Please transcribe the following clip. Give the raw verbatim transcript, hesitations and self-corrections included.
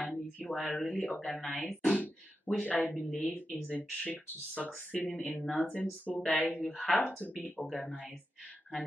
And if you are really organized, which I believe is a trick to succeeding in nursing school, guys, you have to be organized. And